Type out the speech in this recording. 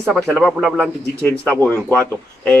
Va tlhela va vulavula ni ti-details ta vona hinkwato.